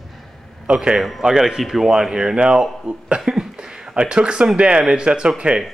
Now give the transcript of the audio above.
Okay, I got to keep you on here. Now, I took some damage, that's okay.